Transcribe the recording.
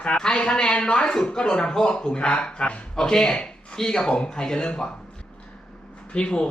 ใครคะแนนน้อยสุดก็โดนทำโทษถูกไหมครับ ครับ โอเค พี่กับผมใครจะเริ่มก่อน พี่ภู